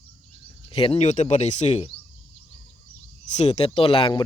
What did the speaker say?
เห็นอยู่แต่บ่ได้ซื้อ ซื้อแต่ตัวล่างบ่